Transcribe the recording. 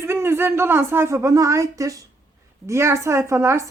100.000'in üzerinde olan sayfa bana aittir. Diğer sayfalar